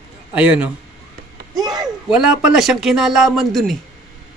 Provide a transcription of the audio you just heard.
Ayun, oh. Wala pala siyang kinalaman dun eh.